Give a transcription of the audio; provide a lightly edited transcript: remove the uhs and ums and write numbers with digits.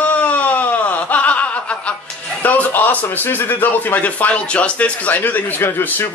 That was awesome. As soon as I did double team, I did Final Justice because I knew that he was going to do a super.